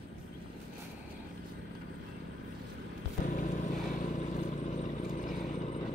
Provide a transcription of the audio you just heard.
(no speech)